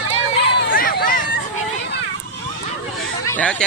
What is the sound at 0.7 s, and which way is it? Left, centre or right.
Hubbub, left.